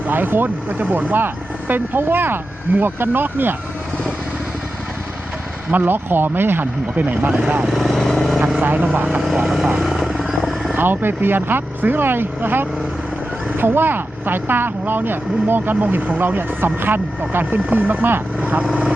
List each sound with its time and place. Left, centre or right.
0.1 s speech: right
1.1 s speech: right
5.7 s speech: right
7.7 s speech: centre
8.0 s speech: centre
8.6 s speech: right
9.5 s speech: centre
9.8 s helicopter: centre
10.8 s speech: right
16.2 s speech: right
18.6 s speech: right